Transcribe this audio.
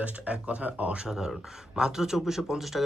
Just এক কথায় অসাধারণ। মাত্র 2450 টাকা।